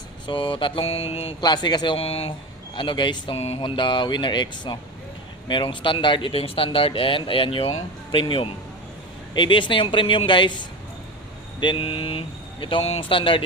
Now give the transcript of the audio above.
So tatlong klase kasi yung ano guys, tong Honda Winner X, no. Merong standard, ito yung standard, and ayan yung premium. ABS na yung premium, guys. Then itong standard.